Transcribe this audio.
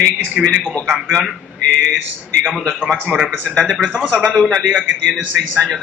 Que viene como campeón es, digamos, nuestro máximo representante, pero estamos hablando de una liga que tiene 6 años.